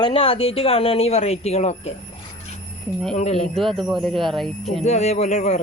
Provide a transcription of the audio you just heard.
തന്നെ ആദ്യമായിട്ട് കാണുകയാണ് ഈ വെറൈറ്റികളൊക്കെ. പിന്നെ ഇതും അതുപോലെ ഒരു വെറൈറ്റി. ഇത് അതേപോലെ.